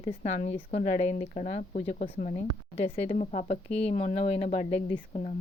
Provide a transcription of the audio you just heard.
స్నానం చేసుకొని రెడీ అయింది ఇక్కడ పూజ కోసమని. డ్రెస్ అయితే మా పాపకి మొన్న పోయిన బర్త్డేకి తీసుకున్నాము.